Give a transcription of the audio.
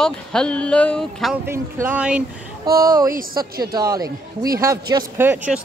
Hello, Calvin Klein. Oh, he's such a darling. We have just purchased.